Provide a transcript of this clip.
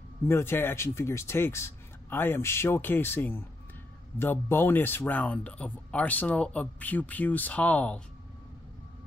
Military Action Figures Takes. I am showcasing the bonus round of Arsenal of Pew Pew's Haul.